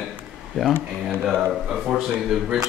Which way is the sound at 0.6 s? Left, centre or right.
Centre.